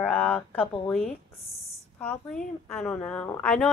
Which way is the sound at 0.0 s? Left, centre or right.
Centre.